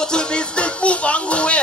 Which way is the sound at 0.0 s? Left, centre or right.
Centre.